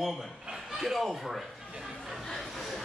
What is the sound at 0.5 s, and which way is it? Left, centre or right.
Chuckle, centre.